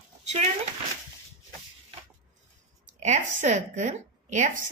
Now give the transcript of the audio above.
చూడండి, F circle F.